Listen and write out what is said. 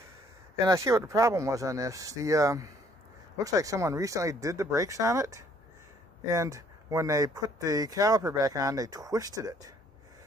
And I see what the problem was on this. The looks like someone recently did the brakes on it, and when they put the caliper back on, they twisted it.